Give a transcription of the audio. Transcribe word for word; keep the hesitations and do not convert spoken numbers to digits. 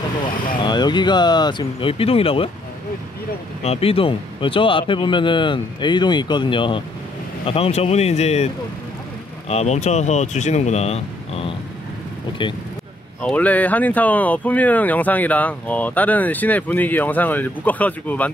아, 여기가 지금 여기 B동이라고요? 아, B동. 저 앞에 보면은 A동이 있거든요. 아, 방금 저분이 이제 아, 멈춰서 주시는구나. 어, 오케이. 어, 원래 한인타운 어, 푸미흥 영상이랑 어, 다른 시내 분위기 영상을 묶어가지고 만.